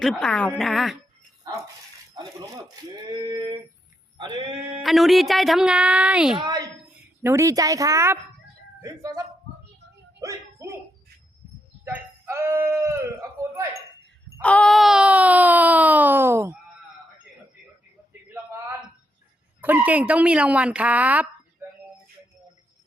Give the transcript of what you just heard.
หรือเปล่านะ เอาอันนี้คุณลงมือหนึ่งอันนี้ อ่ะหนูดีใจทำไง ใจ หนูดีใจครับ หนึ่งสองสามเฮ้ยสู้ใจเออเอากดด้วย โอ้ เก่งเก่งเก่งเก่งมีรางวัล คนเก่งต้องมีรางวัลครับ มีแตงโมมีแตงโม